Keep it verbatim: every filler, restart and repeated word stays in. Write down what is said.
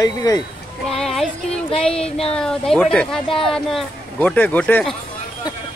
नहीं खाई? आइसक्रीम खाई ना, दही वड़ा खाधा ना। गोटे गोटे।